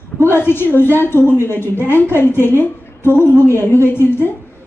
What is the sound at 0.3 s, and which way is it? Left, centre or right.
A woman's voice, left.